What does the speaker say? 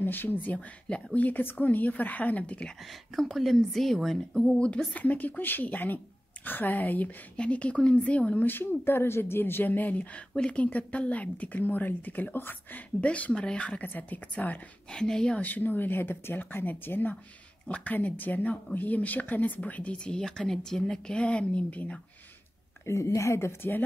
ماشي مزيون، لا، وهي كتكون هي فرحانة بديك الحاجة. كنقول لها مزيون، وبصح ما كيكونش يعني خايب، يعني كيكون مزيون ماشي من الدرجة ديال الجمالية، ولكن كتطلع بديك ال moral ديك الأخت باش مرة أخرى كتعطي كثار. حنايا شنو هو الهدف ديال القناة ديالنا؟ القناة ديالنا وهي ماشي قناة بوحديتي، هي قناة ديالنا كاملين بينا. الهدف ديالها.